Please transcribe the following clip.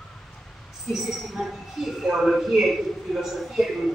Στη συστηματική θεολογία και τη φιλοσοφία των